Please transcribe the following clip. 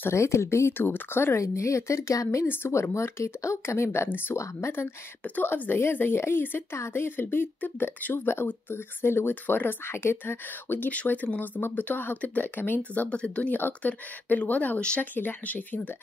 مشتريات البيت وبتقرر إن هي ترجع من السوبر ماركت أو كمان بقى من السوق عامة، بتقف زيها زي أي ست عادية في البيت، تبدأ تشوف بقى وتغسل وتفرز حاجاتها وتجيب شوية المنظمات بتوعها وتبدأ كمان تظبط الدنيا أكتر بالوضع والشكل اللي إحنا شايفينه ده.